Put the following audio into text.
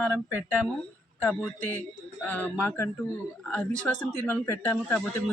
పెట్టాము. కాకపోతే మాకంటూ అవిశ్వాసం తీర్మానం పెట్టాము. కాకపోతే.